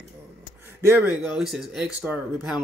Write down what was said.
There we go. He says X-Star Rip Hamilton.